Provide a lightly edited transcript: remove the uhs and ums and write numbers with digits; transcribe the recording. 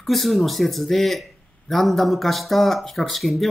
複数の施設でランダム化した比較試験で。